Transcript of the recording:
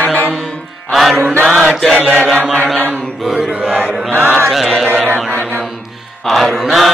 Arunachal ரமணம் Guru Arunachal ரமணம். Aruna.